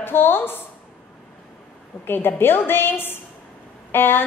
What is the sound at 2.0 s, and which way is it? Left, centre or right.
A woman's voice, left.